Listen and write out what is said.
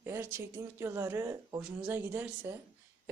Eğer çektiğim videoları hoşunuza giderse.